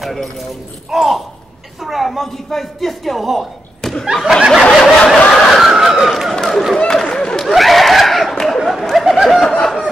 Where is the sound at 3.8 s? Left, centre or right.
Centre.